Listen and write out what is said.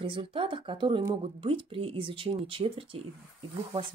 Результатах, которые могут быть при изучении четверти и 2/8.